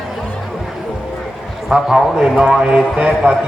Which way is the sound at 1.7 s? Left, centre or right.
Centre.